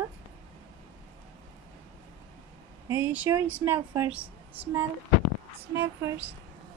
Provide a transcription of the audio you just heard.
Are you sure you smell first? Smell. Smell first.